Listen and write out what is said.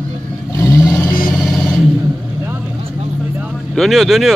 Dönüyor dönüyor.